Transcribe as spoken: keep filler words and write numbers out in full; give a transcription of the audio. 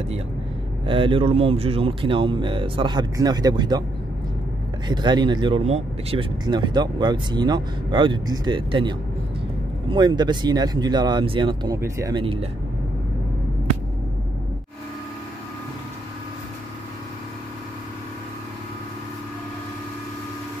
القضية. آه les roulements بجوجهم لقيناهم، آه صراحة بدلنا وحده بوحده حيت غاليين هاد les roulements، داكشي باش بدلنا وحده وعاود سينا وعاود بدلت الثانية. المهم دابا سينا الحمد لله راه مزيانه الطوموبيل في أمان الله.